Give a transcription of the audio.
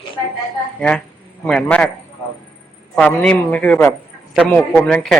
ไงเหมือนมาก ความนิ่มนี่คือแบบจมูกผมยังแข็ง